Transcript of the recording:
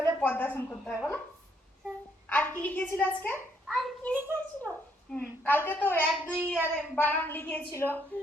পদ্মাসন করতে হয় বলো। আর কি লিখিয়েছিল আজকে? আর কি লিখেছিল? কালকে তো 1 2 আর বানান লিখিয়েছিল।